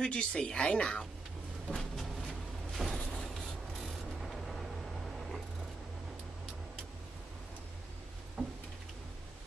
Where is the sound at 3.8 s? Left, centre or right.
Centre.